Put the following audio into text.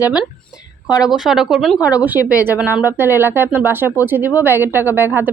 যাবেন। ঘরে বসে অর্ডার করবেন, ঘরে বসিয়ে পেয়ে যাবেন। আমরা আপনার এলাকায় আপনার বাসায় পৌঁছে দিব। ব্যাগের টাকা ব্যাগ হাতে।